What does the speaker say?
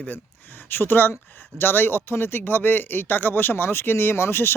নেবেন। সুতরাং যারাই অর্থনৈতিকভাবে এই টাকা পয়সা মানুষকে নিয়ে মানুষের।